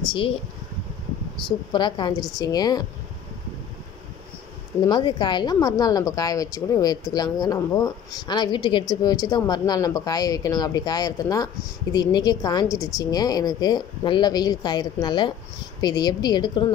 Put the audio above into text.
சூப்பராக காஞ்சிருச்சுங்க. இந்த மாதிரி காயெல்லாம் மறுநாள் நம்ம காய வச்சு கூட எடுத்துக்கலாங்க நம்ம. ஆனால் வீட்டுக்கு எடுத்து போய் வச்சு தான் மறுநாள் நம்ம காய வைக்கணுங்க. அப்படி காயறதுன்னா இது இன்றைக்கே காஞ்சிடுச்சிங்க. எனக்கு நல்லா வெயில் காயறதுனால இப்போ இது எப்படி எடுக்கணும்னு.